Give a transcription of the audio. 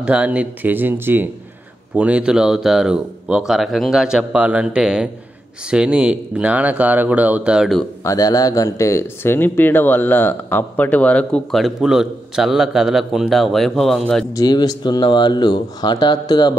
దాన్ని త్యజించి పునీతులు అవుతారు. ఒక రకంగా చెప్పాలంటే శని జ్ఞానకారకుడు అవుతాడు. అది ఎలాగంటే శని పీడ వల్ల అప్పటి వరకు కడుపులో చల్ల కదలకుండా వైభవంగా జీవిస్తున్న వాళ్ళు హఠాత్తుగా.